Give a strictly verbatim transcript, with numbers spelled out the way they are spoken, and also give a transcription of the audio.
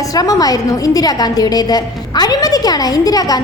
ശ്രമമായിരുന്നു ഇന്ദിരാഗാന്ധിയുടേത്. അഴിമതിക്കാണ് Indira Gandhi.